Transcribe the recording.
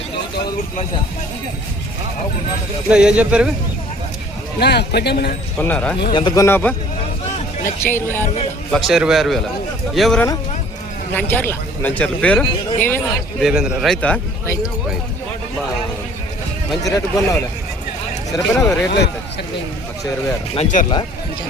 ఏం చెప్పారు ఇవి? కొన్నారా? ఎంత కొన్నావా? 1,26,000. 1,26,000. ఏ ఊరన్నా? నంచర్ల. నంచర్ల. పేరు? దేవేంద్ర. దేవేంద్ర. రైతా? రైతు. రైతు. మంచి రేటు కొన్నావులే. సరిపోయినా రేట్లు అయితే? సరిపోయింది. 1,26,000. నంచర్ల.